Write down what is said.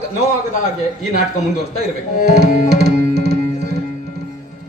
ನೋವಾಗದ ಹಾಗೆ ಈ ನಾಟಕ ಮುಂದುವರಿಸ್ತಾ ಇರಬೇಕು.